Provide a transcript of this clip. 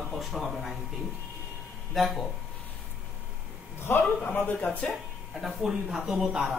কষ্ট হবে না I think. দেখো, ধরো আমাদের কাছে একটা ধাতব তার।